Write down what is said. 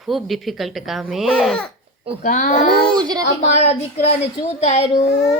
ખૂબ ડિફિકલ્ટ કામ હે. અમારા દીકરાને શું તાર્યું?